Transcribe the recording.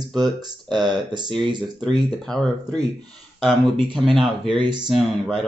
Books, the series of three, The Power of Three, will be coming out very soon, right